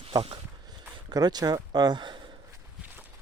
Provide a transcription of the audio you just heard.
Так. Короче,